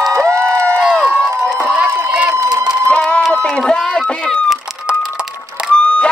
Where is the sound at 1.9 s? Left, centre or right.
Right.